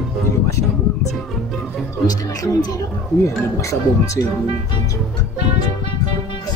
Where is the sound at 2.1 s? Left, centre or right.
Left.